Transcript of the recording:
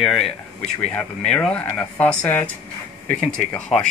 Area, which we have a mirror and a faucet. You can take a hot